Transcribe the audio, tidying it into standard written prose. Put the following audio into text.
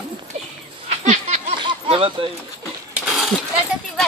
Levanta aí.